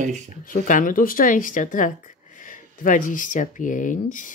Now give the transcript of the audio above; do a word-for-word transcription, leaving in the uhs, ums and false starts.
Szczęścia. Szukamy tu szczęścia, tak. dwadzieścia pięć.